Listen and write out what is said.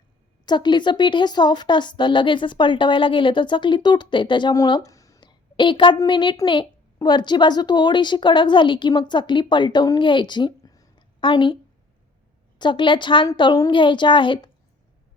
चकलीचं पीठ हे सॉफ्ट असतं, लगेचच पलटवायला गेलं तर चकली तुटते. त्याच्यामुळं एकाद मिनिटने वरची बाजू थोडीशी कडक झाली की मग चकली पलटवून घ्यायची आणि चकल्या छान तळून घ्यायच्या आहेत.